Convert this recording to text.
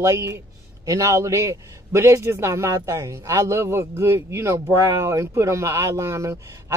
Lay it and all of that. But that's just not my thing. I love a good, you know, brow and put on my eyeliner. I